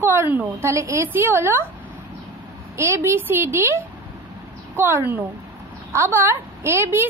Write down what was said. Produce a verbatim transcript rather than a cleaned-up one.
কর্ণ। তাহলে এসি হলো এবিসিডি কর্ণ। আবার এ বি।